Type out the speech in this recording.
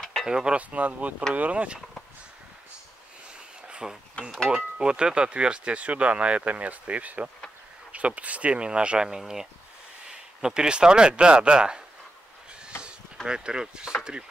Ее просто надо будет провернуть. Вот это отверстие сюда, на это место, и все. Чтоб с теми ножами не... Ну, переставлять, да, да. Да, тарелки все три.